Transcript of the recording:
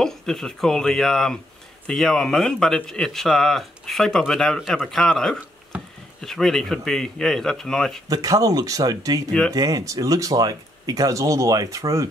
This is called the Yowah Moon, but it's shape of an avocado. It's really should be, yeah, that's a nice... The colour looks so deep and dense. It looks like it goes all the way through.